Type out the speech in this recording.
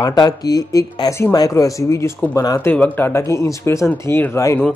टाटा की एक ऐसी माइक्रो एसयूवी जिसको बनाते वक्त टाटा की इंस्पिरेशन थी राइनो।